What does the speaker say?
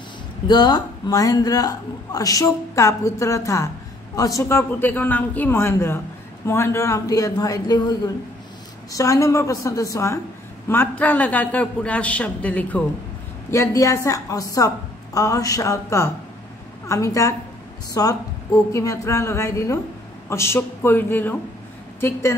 গ, মহেন্দ্ৰ অশোক কা পুত্ৰ থা। অশোকৰ পুতেকৰ নাম কি? মহেন্দ্ৰ। মহেন্দ্ৰৰ নামটো ইয়াত ভৰাই দিলেই হৈ গ'ল। 6 নম্বৰ প্ৰশ্নটো চোৱা, মাত্ৰা লগাকৰ পুৰা শব্দ লিখো। ইয়াত দিয়া আছে অশোক, অ স ক। আমি তাক চত ঔ কি মাত্ৰা লগাই দিলোঁ, অশোক কৰি দিলোঁ। ঠিক।